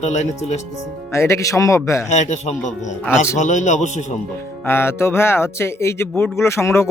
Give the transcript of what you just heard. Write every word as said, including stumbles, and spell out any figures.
লাইনে চলে আসতেছে। এটা কি সম্ভব ভাইয়া? হ্যাঁ, এটা সম্ভব ভাই, মাছ আচ্ছা। ভালো হইলে অবশ্যই সম্ভব। আহ, তো ভাইয়া হচ্ছে এই যে বুটগুলো সংগ্রহ।